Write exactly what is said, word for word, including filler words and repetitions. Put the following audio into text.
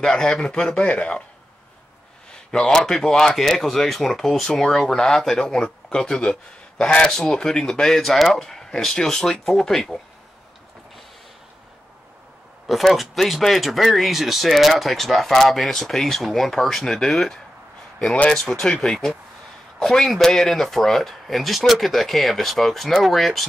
Without having to put a bed out. You know, a lot of people like it because they just want to pull somewhere overnight. They don't want to go through the, the hassle of putting the beds out and still sleep four people. But folks, these beds are very easy to set out. It takes about five minutes a piece with one person to do it, and less with two people. Queen bed in the front, and just look at the canvas, folks. No rips.